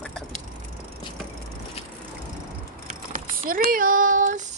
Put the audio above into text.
Bakalım. Sürüyoruz.